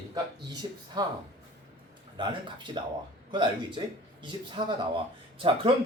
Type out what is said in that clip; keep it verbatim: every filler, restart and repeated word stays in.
그러니까 이십사라는 값이 나와. 그건 알고 있지? 이십사가 나와. 자, 그런.